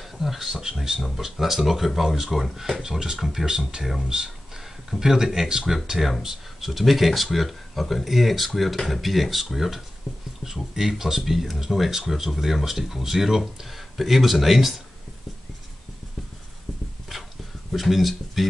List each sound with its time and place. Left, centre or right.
0.0 s speech: centre
3.4 s speech: centre
4.1 s a sound: centre
5.0 s speech: centre
17.7 s speech: centre